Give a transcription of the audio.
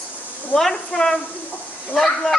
One from Loblaw.